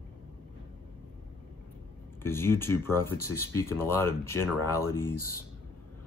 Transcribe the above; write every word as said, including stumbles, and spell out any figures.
Because YouTube prophets, they speak in a lot of generalities.